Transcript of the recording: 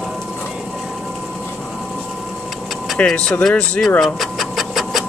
Okay, so there's 0.